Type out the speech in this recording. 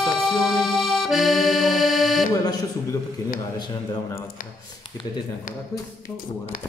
Pulsazioni, 1, 2, lascio subito perché in levare ce ne andrà un'altra. Ripetete ancora questo, ora.